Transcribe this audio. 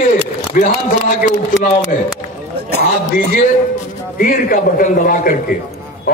विधानसभा के उपचुनाव में आप दीजिए तीर का बटन दबा करके।